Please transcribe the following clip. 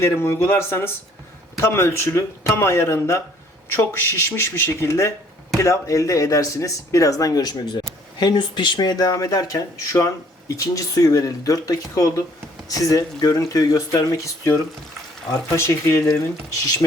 Uygularsanız tam ölçülü, tam ayarında çok şişmiş bir şekilde pilav elde edersiniz. Birazdan görüşmek üzere. Henüz pişmeye devam ederken şu an ikinci suyu verildi. 4 dakika oldu. Size görüntüyü göstermek istiyorum. Arpa şehriyelerimin şişme